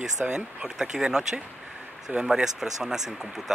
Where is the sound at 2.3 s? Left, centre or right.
Centre.